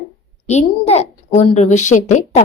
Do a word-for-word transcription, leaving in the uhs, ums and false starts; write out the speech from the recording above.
இந்த ஒன்று விஷயத்தை.